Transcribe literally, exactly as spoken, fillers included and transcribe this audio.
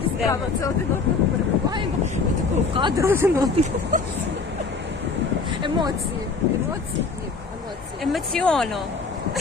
Справа, це один одного перебуваємо і таку в кадр один одного. Емоції, емоції, емоції. Емоціоно.